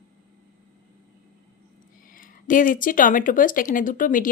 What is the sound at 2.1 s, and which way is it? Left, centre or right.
Speech, left.